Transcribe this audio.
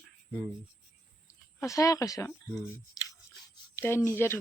সঁচাই কৈছোঁ। তই নিজে।